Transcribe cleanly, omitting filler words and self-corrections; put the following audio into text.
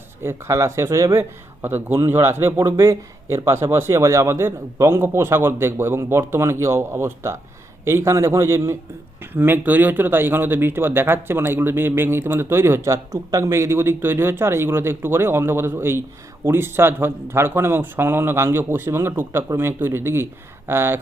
এর খেলা শেষ হয়ে যাবে, অর্থাৎ ঘূর্ণিঝড় আছড়ে পড়বে। এর পাশাপাশি আবার আমাদের বঙ্গোপসাগর দেখব এবং বর্তমানে কী অবস্থা। এইখানে দেখুন, এই যে মেঘ তৈরি হচ্ছিলো, তাই এখানে হয়তো বৃষ্টিপাত দেখাচ্ছে, মানে এগুলো মেঘ ইতিমধ্যে তৈরি হচ্ছে, আর টুকটাক মেঘ এদিক ওদিক তৈরি হচ্ছে। আর এইগুলোতে একটু করে অন্ধ্রপ্রদেশ, এই উড়িষ্যা, ঝাড়খণ্ড এবং সংলগ্ন গাঙ্গেয় পশ্চিমবঙ্গে টুকটাক করে মেঘ তৈরি হচ্ছে। দেখি।